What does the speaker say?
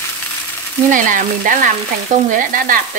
Như này là mình đã làm thành công rồi đấy, đã đạt.